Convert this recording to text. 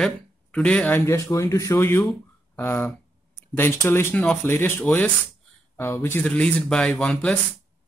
Today I'm just going to show you the installation of latest OS which is released by OnePlus.